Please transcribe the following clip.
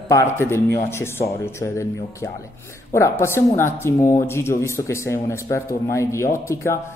Parte del mio accessorio, cioè del mio occhiale. Ora passiamo un attimo, Gigio, visto che sei un esperto ormai di ottica,